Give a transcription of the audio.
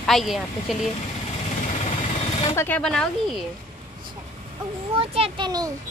आइए यहाँ पे, चलिए। का क्या बनाओगी? वो चटनी।